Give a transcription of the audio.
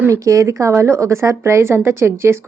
మీకు ఏది కావాలో ఒకసారి ప్రైస్ అంతా చెక్ చేసుకో.